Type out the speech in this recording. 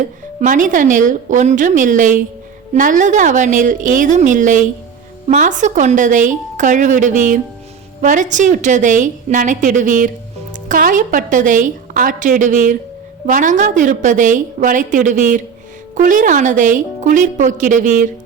மனிதனில் ஒன்றும் இல்லை, நல்லது அவனில் ஏதும் இல்லை. மாசு கொண்டதை கழுவிடுவீர், வறட்சியுற்றதை நனைத்திடுவீர், காயப்பட்டதை ஆற்றிடுவீர், வணங்காதிருப்பதை வளைத்திடுவீர், குளிரானதை குளிர் போக்கிடுவீர்.